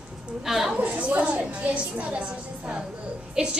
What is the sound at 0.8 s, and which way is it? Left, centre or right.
A woman's voice, right.